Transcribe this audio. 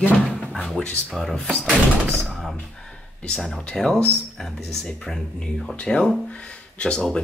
Which is part of Stockholm's Design Hotels, and this is a brand new hotel, just opened.